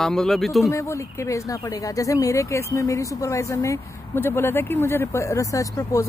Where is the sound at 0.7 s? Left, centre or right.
Centre.